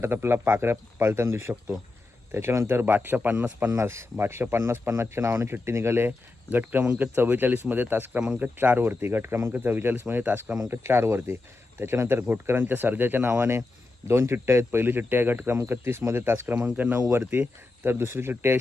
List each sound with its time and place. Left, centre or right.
0.0 s speech: right